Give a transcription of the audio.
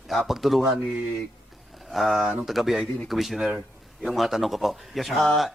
Pagtulungan ni nung taga-BID, ni Commissioner, yung mga tanong ko po. Yes, Your Honor.